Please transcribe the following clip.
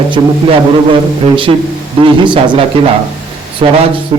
चिमुकल्याबरोबर friendship डेही साजरा केला. स्वराज.